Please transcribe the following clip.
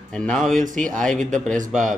And now we will see eye with the press bar.